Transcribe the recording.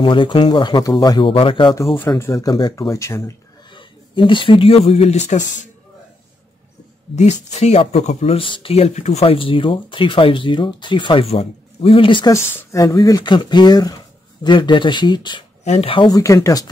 Alaikum wa rahmatullahi wa barakatuhu. Friends, welcome back to my channel. In this video we will discuss these three optocouplers, TLP250, 350, 351. We will discuss and we will compare their datasheet and how we can test.